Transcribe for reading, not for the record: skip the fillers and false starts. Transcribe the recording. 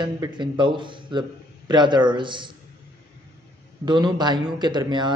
Between both the brothers, दोनों भाइयों के दरमियान।